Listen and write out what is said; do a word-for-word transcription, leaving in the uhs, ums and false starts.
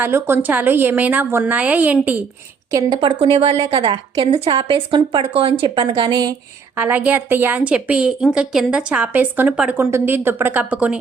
కొంచాలు ఏమైనా ఉన్నాయా ఏంటి? కింద పడుకునే వాళ్ళే కదా, కింద చాపేసుకుని పడుకో అని చెప్పాను. కానీ అలాగే అత్తయ్య అని చెప్పి ఇంకా కింద చాపేసుకుని పడుకుంటుంది దుప్పటి కప్పుకొని.